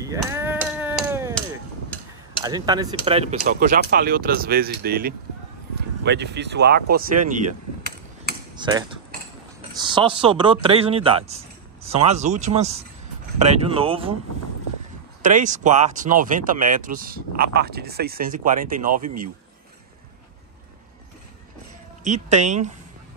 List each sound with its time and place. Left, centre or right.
0.0 s a sound: centre
1.9 s tick-tock: centre
2.4 s speech: centre
8.5 s speech: centre
15.2 s speech: right
22.0 s speech: centre